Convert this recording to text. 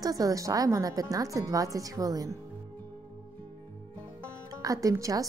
Залишаємо на 15-20 хвилин. А тим часом